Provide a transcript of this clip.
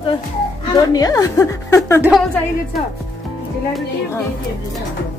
जोड्ने हो। डबल चाहिएको छ।